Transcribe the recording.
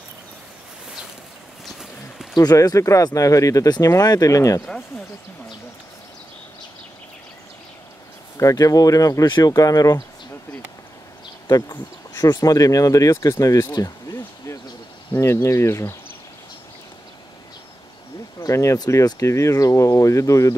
Слушай, а если красная горит, это снимает или нет? Красная это снимает, да. Как я вовремя включил камеру? Смотри. Так, что ж, смотри, мне надо резкость навести. Вот, видишь, где я забросил? Нет, не вижу. Видишь, конец лески вижу. О, веду, веду.